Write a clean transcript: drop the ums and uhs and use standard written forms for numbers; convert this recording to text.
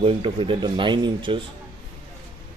Going to fit it the 9 inches.